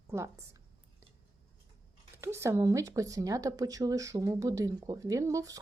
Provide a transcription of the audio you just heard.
Клац. В ту саму мить кошенята почули шум у будинку. Він був.